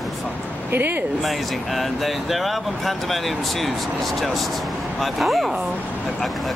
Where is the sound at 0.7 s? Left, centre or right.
Right.